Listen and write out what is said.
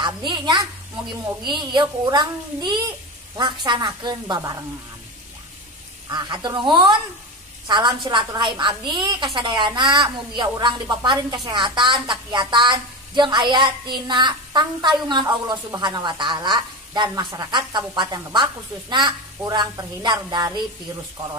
Abdi nya, mugi-mugi ieu ku urang dilaksanakeun babarengan. Ah, hatur nuhun. Salam silaturahim abdi kasadayana, mugia urang dipaparin kesehatan, kakiatan jeung aya tina tangtayungan Allah Subhanahu wa taala dan masyarakat Kabupaten Lebak khususnya urang terhindar dari virus corona.